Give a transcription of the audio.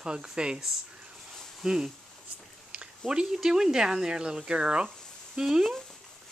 Pug face. What are you doing down there, little girl? Hmm?